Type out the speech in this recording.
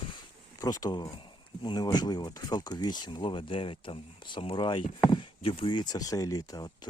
Просто, ну, неважливо, от Фелко 8, Лове 9, там, Самурай, Дюбуї — це все еліта. От.